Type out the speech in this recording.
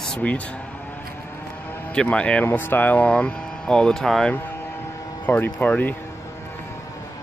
Sweet. Get my animal style on all the time. Party, party.